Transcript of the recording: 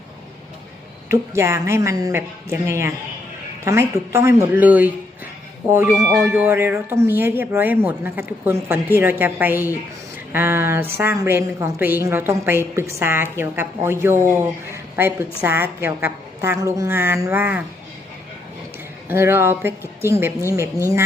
ทุกอย่างให้มันแบบยังไงอะ ทำให้ถูกต้องให้หมดเลย อยงอยอะไรเราต้องมีให้เรียบร้อยให้หมดนะคะ ทุกคนก่อนที่เราจะไป สร้างแบรนด์เป็นของตัวเอง เราต้องไปปรึกษาเกี่ยวกับอย. ไปปรึกษาเกี่ยวกับทางโรงงานว่า เออเราเอา packaging แบบนี้แบบนี้นะ